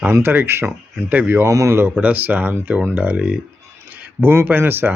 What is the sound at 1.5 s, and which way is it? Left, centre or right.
Speech, right.